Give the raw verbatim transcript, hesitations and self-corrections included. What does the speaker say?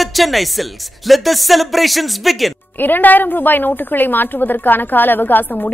Chennai Silks. Let the celebrations begin. இரண்டாயிரம் ரூபாய் நோட்டுகளை மாற்றுவதற்கான கால அவகாசம்.